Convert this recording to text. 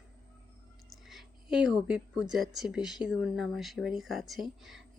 এই হবিবপুর যাচ্ছি, বেশি দূর না, মাসির বাড়ির কাছেই।